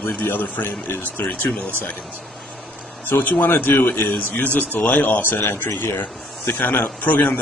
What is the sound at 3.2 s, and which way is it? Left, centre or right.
Speech, left.